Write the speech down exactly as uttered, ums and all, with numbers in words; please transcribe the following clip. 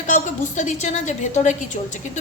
কাউকে বুঝতে দিচ্ছে না যে ভেতরে কি চলছে, কিন্তু।